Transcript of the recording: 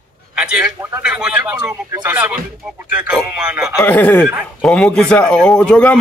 Kati Omukisa ssebo, birimu okuteekamu mwana. Omukisa kyogamba.